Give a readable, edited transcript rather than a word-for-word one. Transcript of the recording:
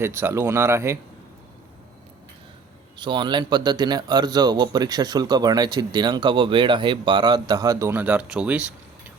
चालू होणार आहे. सो ऑनलाईन पद्धतीने अर्ज व परीक्षा शुल्क भरण्याची दिनांक व वेळ आहे 12/10/2024.